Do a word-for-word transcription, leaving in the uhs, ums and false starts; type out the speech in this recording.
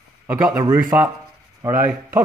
I've got the roof up, righto.